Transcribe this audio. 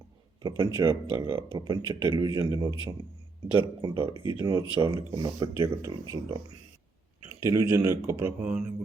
ప్రపంచవ్యాప్తంగా ప్రపంచ టెలివిజన్ దినోత్సవం జరుపుకుంటారు. ఈ దినోత్సవానికి ఉన్న ప్రత్యేకతలు చూద్దాం. టెలివిజన్ యొక్క ప్రభావాన్ని.